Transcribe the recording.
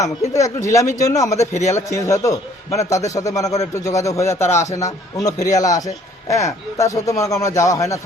কিন্তু একটু ঢিলামির জন্য আমাদের ফেরিওয়ালা চেঞ্জ হয় তো, মানে তাদের সাথে মনে করো একটু যোগাযোগ হয়ে যায়, তারা আসে না, অন্য ফেরিওয়ালা আসে, হ্যাঁ, তার সাথে মনে করো আমরা যাওয়া হয় না।